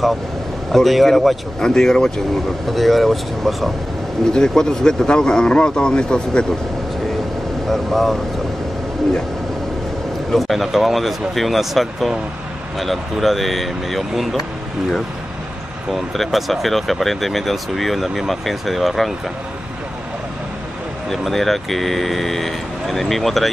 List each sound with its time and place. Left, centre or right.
0.7 s speech: centre
1.6 s a man's voice: centre
4.3 s a man's voice: centre
7.6 s speech: centre
10.3 s speech: centre
15.9 s speech: centre
21.1 s speech: centre